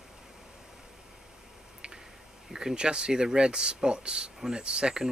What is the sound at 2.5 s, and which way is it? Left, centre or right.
Speech, centre.